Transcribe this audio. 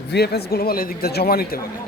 VFS global এদিক দিয়ে জমা নিতে পারে।